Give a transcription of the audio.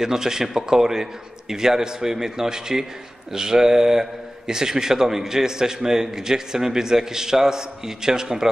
Jednocześnie pokory i wiary w swoje umiejętności, że jesteśmy świadomi, gdzie jesteśmy, gdzie chcemy być za jakiś czas i ciężką pracą.